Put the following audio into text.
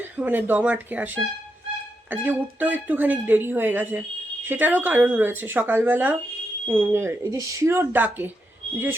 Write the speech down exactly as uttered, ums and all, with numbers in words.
মানে দম আটকে আসে। আজকে উঠতেও একটুখানি দেরি হয়ে গেছে, সেটারও কারণ রয়েছে। সকালবেলা এই যে শিরোর ডাকে যে।